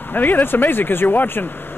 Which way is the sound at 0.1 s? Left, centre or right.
Left.